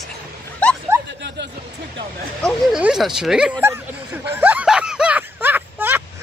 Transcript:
There's a little twig down there. Oh yeah, there is actually.